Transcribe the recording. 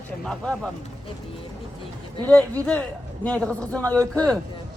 Akrabam. Ne bileyim, bildiğin gibi. Bir de neydi kız kızına Öykü?